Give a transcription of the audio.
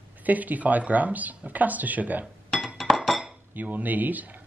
55 grams of caster sugar. You will need